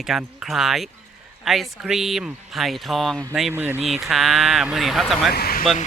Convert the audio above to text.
การขาย ไอศครีมไผ่ทองในมือนี้ค่ะ มือนี้เขาจะมาเบิ่ง